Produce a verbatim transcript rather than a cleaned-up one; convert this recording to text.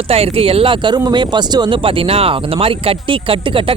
ஆயிருக்கு. எல்லா கரும்புமே ஃபஸ்ட்டு வந்து பார்த்தீங்கன்னா இந்த மாதிரி கட்டி கட்டு கட்டாக.